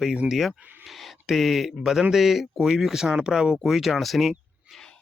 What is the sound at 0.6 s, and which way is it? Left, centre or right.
Speech, right.